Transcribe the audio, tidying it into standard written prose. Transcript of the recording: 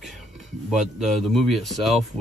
But the movie itself